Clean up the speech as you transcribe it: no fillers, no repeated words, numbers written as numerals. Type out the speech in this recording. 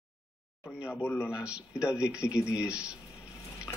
Χρόνια ο Απόλλωνας ήταν διεκδικητής.